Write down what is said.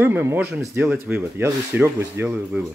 Мы можем сделать вывод? Я за Серегу сделаю вывод.